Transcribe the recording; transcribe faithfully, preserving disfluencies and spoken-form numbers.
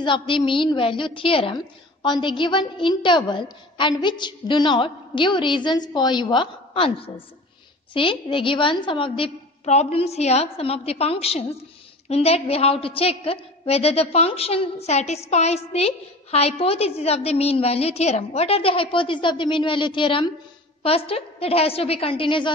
Of the mean value theorem on the given interval and which do not give reasons for your answers. See, they given some of the problems here, some of the functions. In that we have to check whether the function satisfies the hypothesis of the mean value theorem. What are the hypothesis of the mean value theorem? First, that has to be continuous.